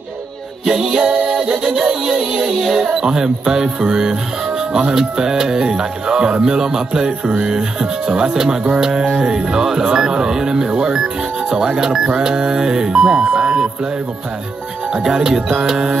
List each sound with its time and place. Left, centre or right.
0.7 s speech: centre
14.9 s speech: centre